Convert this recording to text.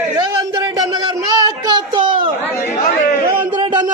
రేవంత్ రెడ్డి అన్న గారి నాయకత్వం, రేవంత్ రెడ్డి అన్న.